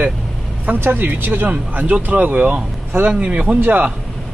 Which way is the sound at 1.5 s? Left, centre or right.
Right.